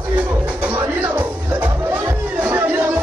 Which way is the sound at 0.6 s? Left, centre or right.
Right.